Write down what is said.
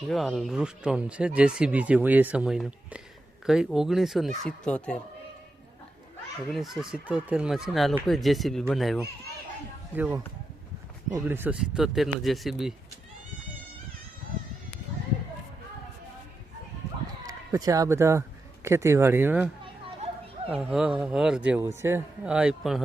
જો આ રૂસ્ટોન છે, જેસીબી જેવું એ સમયનું. કઈ 1977, 1977માં છે ને આ લોકોએ જેસીબી બનાવ્યો. જુઓ, 1977નું જેસીબી. પછી આ બધા ખેતીવાડીના હર જેવું છે, આ પણ.